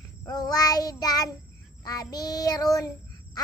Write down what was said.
Ruwaidan kabirun.